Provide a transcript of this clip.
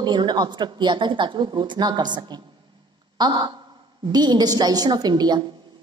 भी इन्होंने ऑब्स्ट्रक्ट किया था कि ताकि वो ग्रोथ ना कर सकें। अब D industrialisation of India.